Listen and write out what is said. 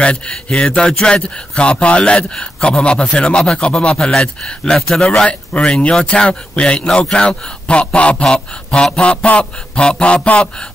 Dread, hear the dread, copper lead, cop 'em up a fill 'em up a cop 'em up a lead. Left to the right, we're in your town, we ain't no clown. Pop, pop, pop, pop, pop, pop, pop, pop, pop.